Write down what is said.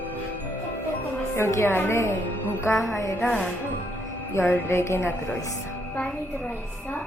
택배가 왔습니다. 여기 안에 무가 하회가 14개나 들어있어. 많이 들어있어?